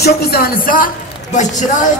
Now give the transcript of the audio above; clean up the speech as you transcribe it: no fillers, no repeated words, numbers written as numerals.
Ky'okuzaanisa bahikire.